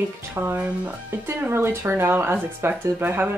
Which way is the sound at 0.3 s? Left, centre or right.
Right.